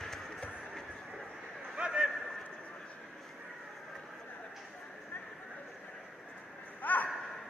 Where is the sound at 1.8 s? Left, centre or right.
Right.